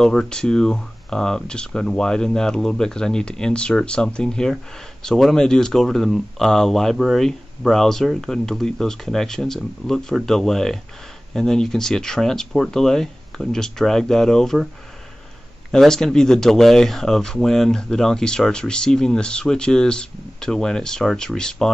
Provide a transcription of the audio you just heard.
Over to just go ahead and widen that a little bit because I need to insert something here. So what I'm going to do is go over to the library browser, go ahead and delete those connections and look for delay. And then you can see a transport delay. Go ahead and just drag that over. Now that's going to be the delay of when the donkey starts receiving the switches to when it starts responding.